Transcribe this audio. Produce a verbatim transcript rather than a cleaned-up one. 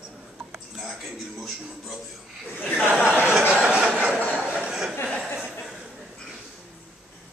Now, I can't get emotional with my brother here.